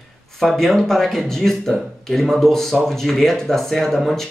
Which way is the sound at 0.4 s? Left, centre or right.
Centre.